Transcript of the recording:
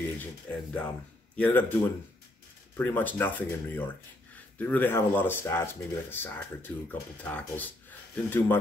Agent, and he ended up doing pretty much nothing in New York. Didn't really have a lot of stats, maybe like a sack or two, a couple tackles. Didn't do much.